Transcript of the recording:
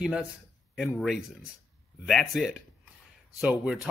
Peanuts and raisins. That's it. So we're